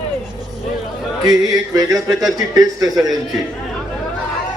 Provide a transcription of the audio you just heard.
की ही एक वेगळ्या प्रकारची टेस्ट आहे सगळ्यांची.